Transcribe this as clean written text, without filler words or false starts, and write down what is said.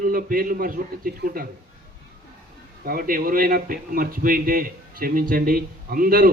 పేర్లు మర్చిపోతే తిట్టుకుంటారు. కాబట్టి ఎవరైనా పేర్లు మర్చిపోయింటే క్షమించండి. అందరూ.